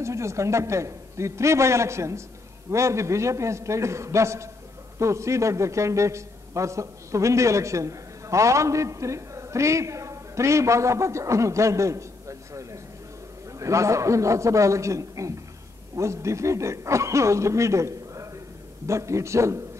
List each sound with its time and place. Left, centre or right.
0.0 s a man's voice: right